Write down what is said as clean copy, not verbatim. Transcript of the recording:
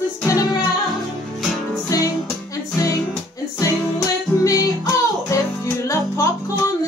Spin around and sing and sing and sing with me. Oh, if you love popcorn.